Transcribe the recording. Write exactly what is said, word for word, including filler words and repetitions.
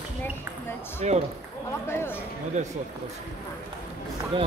Ne, neće. Euro. A ovako euro. Ne daj sot, prosim.